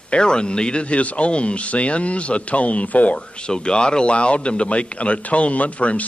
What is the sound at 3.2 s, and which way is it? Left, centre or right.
A man's voice, left.